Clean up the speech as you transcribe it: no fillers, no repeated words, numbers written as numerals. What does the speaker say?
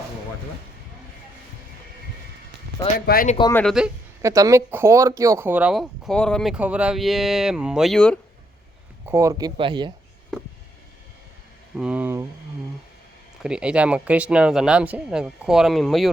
તો એક ભાઈની કોમેન્ટ હતી કે તમે ખોર કયો ખવડાવો? ખોર અમે ખવડાવીએ મયુર ખોર કીપાહીએ. આમાં કૃષ્ણનું તો નામ છે, ખોર અમે મયુર.